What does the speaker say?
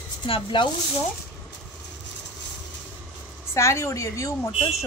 நான் ப்ளவுஸும் சாரியோடைய வியூ மட்டும்.